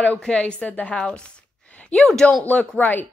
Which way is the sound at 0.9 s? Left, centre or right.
Centre.